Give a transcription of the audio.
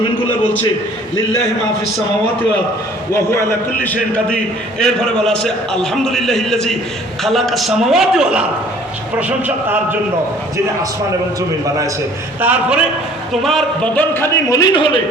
জমিনগুলো বলছে লিল্লাহি মা ফিস সামাওয়াতি ওয়াল আরদ ওয়া হুয়া আলা কুল্লি শাইইন কাদির। এরপরে বলা আছে আলহামদুলিল্লাহিল্লাযী খালাকাস সামাওয়াতি ওয়াল আরদ, প্রশংসা তার জন্য যিনি আসমান এবং জমিন বানাইছে। তারপরে তোমার বদনখানি মলিন হলে।